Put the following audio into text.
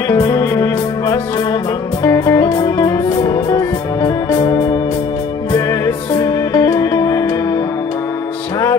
힘과 소망 되어주소서. 예수.